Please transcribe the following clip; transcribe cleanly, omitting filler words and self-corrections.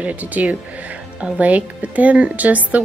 To do a lake, but then just the